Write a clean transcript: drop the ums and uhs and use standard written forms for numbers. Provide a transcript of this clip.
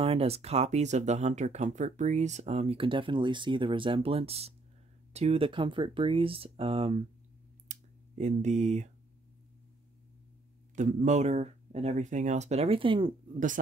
Designed as copies of the Hunter ComfortBreeze. You can definitely see the resemblance to the ComfortBreeze in the motor and everything else, but everything